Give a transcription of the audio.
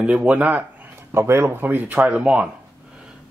And they were not available for me to try them on.